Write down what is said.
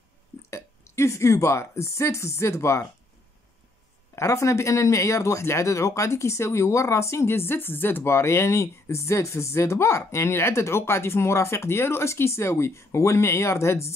U في U barre، Z في Z barre. عرفنا بان المعيار د واحد العدد عقدي كيساوي هو ال racine ديال Z في Z barre، يعني Z في Z barre، يعني العدد عقدي في المرافق ديالو اش كيساوي؟ هو المعيار د هاد.